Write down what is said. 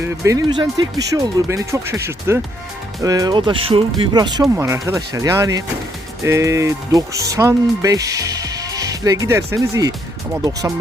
Beni üzen tek bir şey oldu. Beni çok şaşırttı. O da şu vibrasyon var arkadaşlar. Yani 95 ile giderseniz iyi. Ama 95